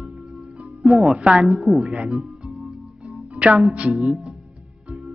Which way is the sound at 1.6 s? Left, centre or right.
Centre.